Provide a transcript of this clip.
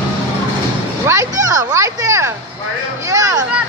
Right there, right there. Right here? Yeah.